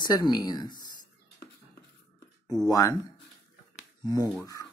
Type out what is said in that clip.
Lesser means one more.